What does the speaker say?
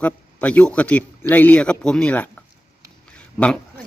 ครับ ประยุก็สิไล่เลี่ยกับผมนี่ล่ะ บาง